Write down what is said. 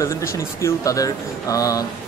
Presentation skill, তাদের।